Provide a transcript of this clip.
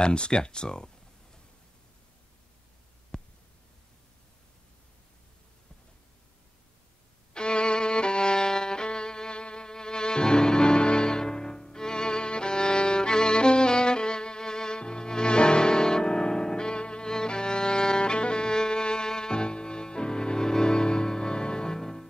And scherzo.